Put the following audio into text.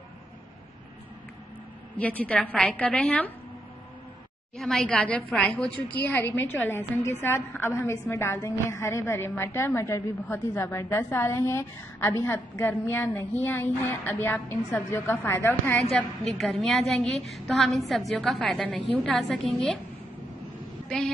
ये अच्छी तरह फ्राई कर रहे हैं हम। ये हमारी गाजर फ्राई हो चुकी है हरी मिर्च और लहसुन के साथ। अब हम इसमें डाल देंगे हरे भरे मटर। मटर भी बहुत ही ज़बरदस्त आ रहे हैं। अभी गर्मियाँ नहीं आई हैं, अभी आप इन सब्जियों का फ़ायदा उठाएं। जब ये गर्मियाँ आ जाएंगी तो हम इन सब्जियों का फ़ायदा नहीं उठा सकेंगे।